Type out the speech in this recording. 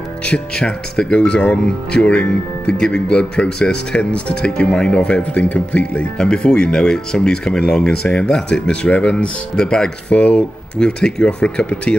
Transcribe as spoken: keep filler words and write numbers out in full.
Chit chat that goes on during the giving blood process tends to take your mind off everything completely. And before you know it, somebody's coming along and saying, "That's it, Mister Evans, the bag's full, we'll take you off for a cup of tea."